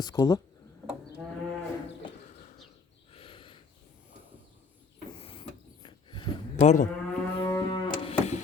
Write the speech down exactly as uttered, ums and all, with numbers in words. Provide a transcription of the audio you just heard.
Kolu. Pardon.